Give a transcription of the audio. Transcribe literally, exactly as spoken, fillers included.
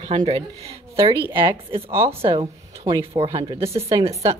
hundred. thirty x is also twenty-four hundred. This is saying that some,